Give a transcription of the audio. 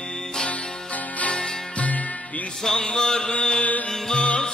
İnsanların.